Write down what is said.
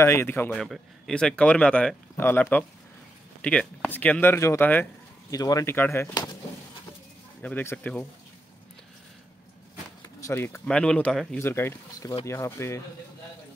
है ये दिखाऊंगा यहाँ पे। ये एक कवर में आता है लैपटॉप, ठीक है। इसके अंदर जो होता है ये जो वारंटी कार्ड है यहाँ पे देख सकते हो, सॉरी एक मैनुअल होता है, यूज़र गाइड। उसके बाद यहाँ पे।